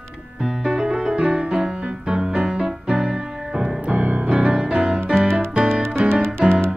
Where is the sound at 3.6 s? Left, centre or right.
Right.